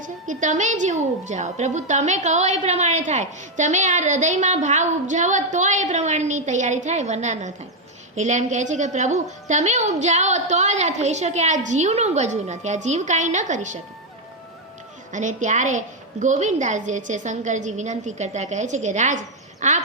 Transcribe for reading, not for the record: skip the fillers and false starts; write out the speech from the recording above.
છે કે તમે જેવું ઉપજાવો પ્રભુ, તમે કહો એ પ્રમાણે થાય. તમે આ હૃદયમાં ભાવ ઉપજાવો તો એ પ્રમાણની તૈયારી થાય, વરના ન થાય. એટલે એમ કહે છે કે પ્રભુ, તમે ઉપજાવો તો જ આ થઈ શકે, આ જીવનું ગજું નથી, આ જીવ કાંઈ ન કરી શકે. અને ત્યારે ગોવિંદદાસ જે છે, શંકરજી વિનંતી કરતા કહે છે કે રાજ, આ